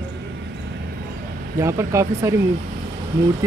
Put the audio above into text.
यहाँ पर काफ़ी सारी मूर्ति।